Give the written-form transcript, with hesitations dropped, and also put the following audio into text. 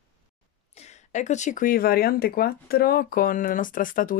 Eccoci qui, variante 4 con la nostra statuina.